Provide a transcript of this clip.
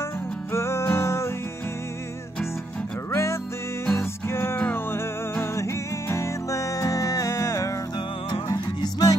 Police arrest this girl, Hitler. He's making.